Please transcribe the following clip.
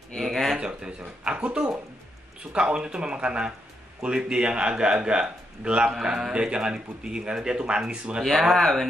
Iya kan? Cocok, cocok. Aku tuh suka Onyo tuh memang karena kulit dia yang agak-agak gelap kan. Dia jangan diputihin karena dia tuh manis banget. Ya.